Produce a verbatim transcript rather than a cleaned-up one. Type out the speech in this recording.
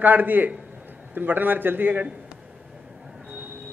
काट दिए, तुम बटन मारे चलती है गाड़ी?